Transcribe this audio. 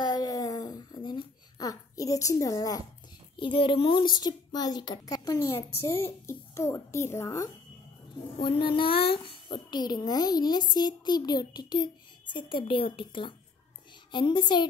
அது என்ன, இது வச்சுருந்தோம்ல, இது ஒரு 3 ஸ்ட்ரிப் மாதிரி கட் பண்ணியாச்சு. இப்போ ஒட்டிடலாம். ஒன்று ஒன்றா ஒட்டிடுங்க, இல்லை சேர்த்து இப்படி ஒட்டிட்டு சேர்த்து அப்படியே ஒட்டிக்கலாம். எந்த சைடு.